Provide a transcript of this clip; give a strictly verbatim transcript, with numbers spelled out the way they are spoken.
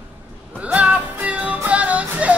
I feel better.